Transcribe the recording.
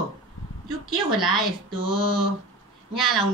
यो के होला यस्तो? यहाँ।